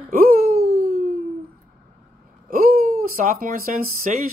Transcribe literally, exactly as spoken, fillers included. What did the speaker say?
Ooh. Ooh, sophomore sensation.